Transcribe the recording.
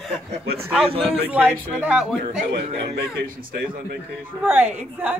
What stays on I'll lose likes for that one. Or what, on vacation stays on vacation. Right, exactly.